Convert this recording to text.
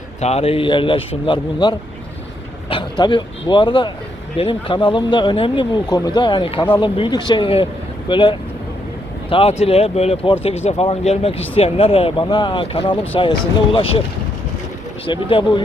Tarihi yerler, şunlar bunlar. Tabii bu arada benim kanalım da önemli bu konuda. Yani kanalım büyüdükçe böyle tatile, böyle Portekiz'e falan gelmek isteyenler bana kanalım sayesinde ulaşır. İşte bir de bu.